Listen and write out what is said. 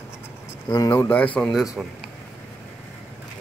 And no dice on this one.